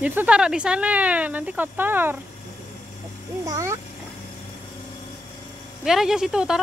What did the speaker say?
Itu taruh di sana, nanti kotor. Enggak. Biar aja situ, taruh.